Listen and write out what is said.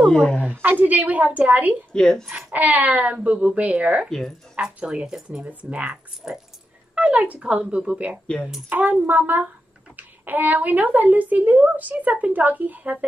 Yes. And today we have Daddy. Yes. And Boo Boo Bear. Yes. Actually, his name is Max, but I like to call him Boo Boo Bear. Yes. And Mama. And we know that Lucy Liu, she's up in doggy heaven.